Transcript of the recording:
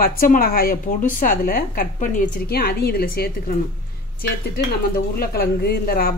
பச்சை மிளகாயை பொடுசு அதில் கட் பண்ணி வச்சுருக்கேன், அதையும் இதில் சேர்த்துக்கணும். சேர்த்துட்டு நம்ம இந்த உருளைக்கிழங்கு, இந்த